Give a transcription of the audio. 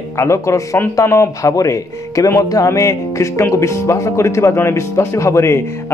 ଆଲୋକର ସନ୍ତାନ ଭାବରେ, କେବେ ମଧ୍ୟ ଆମେ ଖ୍ରୀଷ୍ଟଙ୍କୁ ବିଶ୍ୱାସ କରିଥିବା ଜଣେ ବିଶ୍ୱାସୀ ଭାବରେ।